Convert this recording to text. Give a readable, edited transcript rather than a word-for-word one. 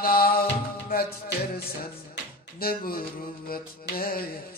Ümmet dersen ne mürüvvet ne.